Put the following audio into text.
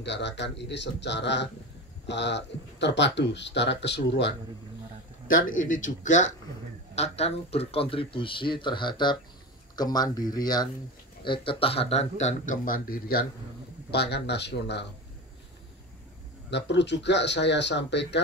Menyelenggarakan ini secara terpadu, secara keseluruhan. Dan ini juga akan berkontribusi terhadap kemandirian, ketahanan dan kemandirian pangan nasional. Nah, perlu juga saya sampaikan.